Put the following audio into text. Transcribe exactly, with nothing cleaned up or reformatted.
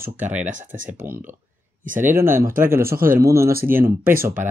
Sus carreras hasta ese punto. Y salieron a demostrar que los ojos del mundo no serían un peso para